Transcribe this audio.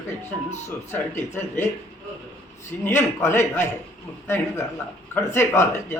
Education सोसायटीचं जे senior college आहे मुक्ताईनगरला, Khadse college.